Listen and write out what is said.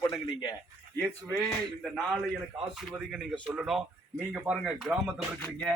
பண்ணுங்க. நீங்க இயேசுவே இந்த நாளை எனக்கு ஆசீர்வதிங்க நீங்க சொல்லணும். நீங்க பாருங்க, கிராமத்துல இருக்கிறீங்க.